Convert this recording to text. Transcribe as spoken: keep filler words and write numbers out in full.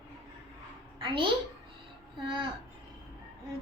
आणि.